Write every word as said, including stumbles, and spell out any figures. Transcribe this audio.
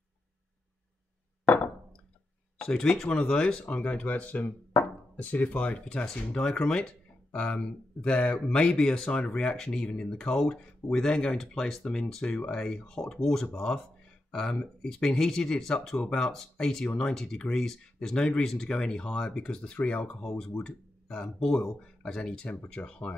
So to each one of those, I'm going to add some acidified potassium dichromate. Um, there may be a sign of reaction even in the cold, but we're then going to place them into a hot water bath. Um, it's been heated, it's up to about eighty or ninety degrees. There's no reason to go any higher because the three alcohols would um, boil at any temperature higher.